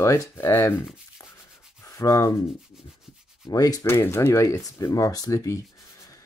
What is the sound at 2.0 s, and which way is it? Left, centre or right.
Speech, left.